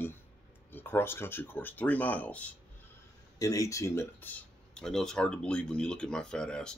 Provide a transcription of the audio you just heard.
The cross-country course, 3 miles in 18 minutes. I know it's hard to believe when you look at my fat ass.